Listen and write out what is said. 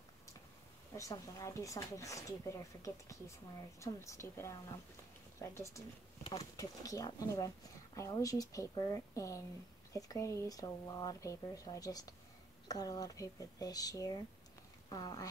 Or something. I do something stupid or forget the key somewhere. Something stupid, I don't know. But I just didn't, I took the key out. Anyway, I always use paper. In 5th grade, I used a lot of paper, so I just got a lot of paper this year. I